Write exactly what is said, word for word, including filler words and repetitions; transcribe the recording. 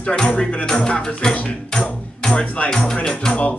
Start to creep into their conversation, where it's like predictable.